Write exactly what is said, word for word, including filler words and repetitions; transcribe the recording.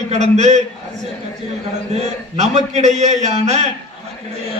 கடந்து அரசியல் கட்சிகள் கடந்து நமக்கிடையேயான. நமக்கிடையே.